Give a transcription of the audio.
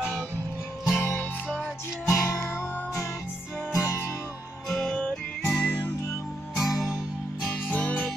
Saja memaksa untuk merindumu.